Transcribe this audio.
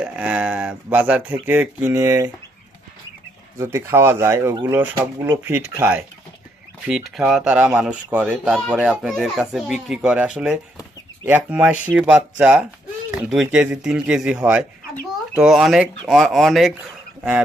বাজার থেকে কিনে যদি খাওয়া যায়, ওগুলো সবগুলো ফিট খায়, ফিট খাওয়া তারা মানুষ করে, তারপরে আপনাদের কাছে বিক্রি করে। আসলে এক মাসি বাচ্চা 2 কেজি 3 কেজি হয়, তো অনেক অনেক।